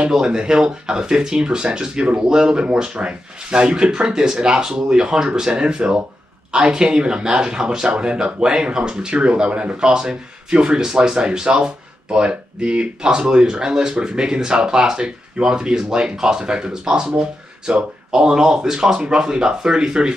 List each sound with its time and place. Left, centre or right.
0.2 s speech: right